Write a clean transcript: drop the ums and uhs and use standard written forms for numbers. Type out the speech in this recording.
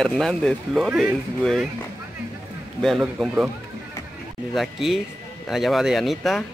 Hernández Flores, güey. Vean lo que compró. Desde aquí, allá va Dianita.